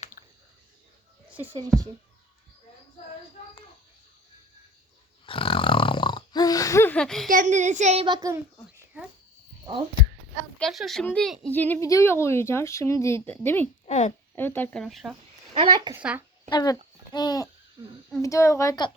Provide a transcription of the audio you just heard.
Sizin için. Kendinize iyi bakın. Arkadaşlar, şimdi yeni video koyacağım. Şimdi, değil mi? Evet. Evet arkadaşlar. Ama kısa. Evet. Videoya like.